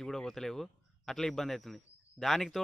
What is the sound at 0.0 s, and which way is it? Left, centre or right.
A man's voice, centre.